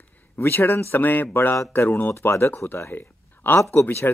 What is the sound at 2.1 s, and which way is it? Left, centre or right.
Speech, left.